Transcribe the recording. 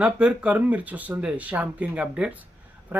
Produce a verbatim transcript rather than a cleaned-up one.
నా పేరు కరుణ్, మీరు చూస్తుంది శ్యామ్ కింగ్ అప్డేట్స్.